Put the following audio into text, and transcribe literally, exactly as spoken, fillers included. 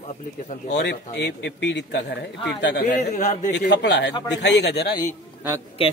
Application. और ये, ये, ये पीड़ित का घर है, पीड़िता का घर है, ये खपड़ा है, दिखाइएगा जरा ये कैसे।